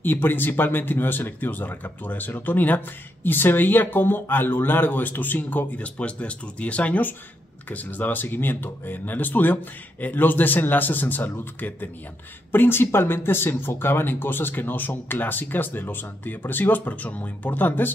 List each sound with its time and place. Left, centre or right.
0.0 s speech: left
12.5 s speech: left